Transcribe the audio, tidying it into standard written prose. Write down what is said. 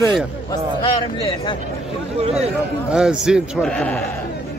الصغير مليح. زين تبارك الله.